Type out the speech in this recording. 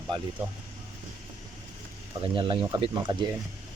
Bali ito. Pag ganyan lang yung kabit mga ka-GM.